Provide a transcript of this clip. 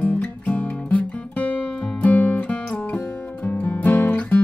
(no speech)